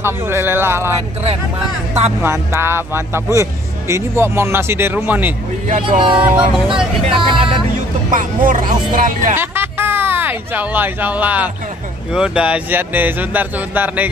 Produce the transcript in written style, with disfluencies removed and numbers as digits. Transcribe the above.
Alhamdulillah. Keren, keren, mantap. Mantap, mantap. Wih, ini buat mau nasi dari rumah nih. Oh, iya dong. Ini akan ada di YouTube Pak Mur Australia. Insya Allah, insya Allah. Yo, dahsyat deh. Sebentar, sebentar nih.